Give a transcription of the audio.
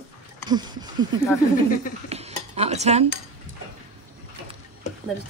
Out of 10? Let us.